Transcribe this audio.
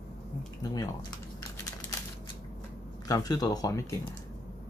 นึกไม่ออก จำชื่อตัวละครไม่เก่ง